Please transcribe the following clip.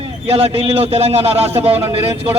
ఇలా ఢిల్లీలో తెలంగాణ రాష్ట్ర భవనం నిర్వహించుకోవడం.